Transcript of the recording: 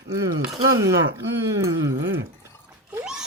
นั่นน่ะ